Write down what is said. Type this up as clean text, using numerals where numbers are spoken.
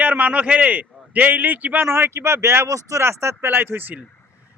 মানসেৰে ডেইলি কিবা নহয় কিবা বেয়া বস্তু ৰাস্তাত পেলাই থৈছিল।